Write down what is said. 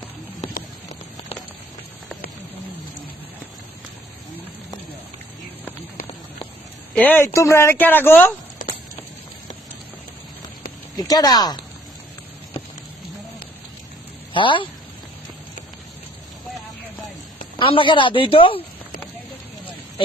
এই তোমরা এটা কেডা গো? কেডা? হ্যাঁ, আমরা কেডা দেই তো?